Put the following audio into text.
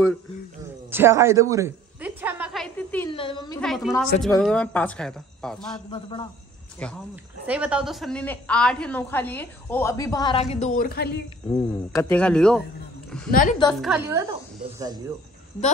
6 खाए थे पूरे। 6 मैं खाई थी, 3 मम्मी खाई थी। सच बताऊं तो मैं 5 खाया था, 5। मत बना। क्या? सही बताओ तो सन्नी ने 8 या 9 खा लिए और अभी बाहर आके 2 और खा लिए। कत्ते खा लियो? नहीं, 10 खा लियो है तो। 10 खा लियो।